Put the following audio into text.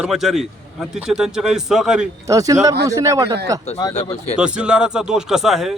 कर्मचारी आणि तिचे त्यांचे काही सहकारी. तहसीलदार दोषी नाही वाटत का? तहसीलदाराचा दोष कसा आहे?